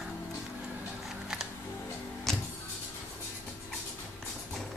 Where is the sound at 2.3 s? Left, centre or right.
Centre.